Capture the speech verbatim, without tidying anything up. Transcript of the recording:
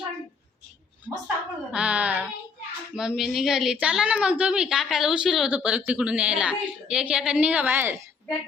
मस्त आंघोळ झाली. हा, मम्मी निघाली. चला ना मग तुम्ही, काकाला उशीर होतो परत तिकडून यायला. एक एका निघा बाहेर.